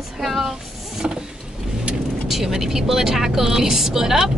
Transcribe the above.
House. Too many people to tackle. We need to split up.